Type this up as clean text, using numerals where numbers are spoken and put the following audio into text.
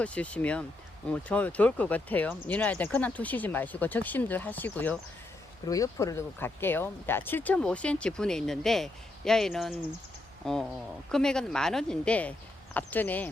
주시면 좋을 것 같아요. 이런 아이들은 그냥 두시지 마시고 적심들 하시고요. 그리고 옆으로 갈게요. 자, 7.5cm 분에 있는데 이 아이는 금액은 10,000원인데 앞전에.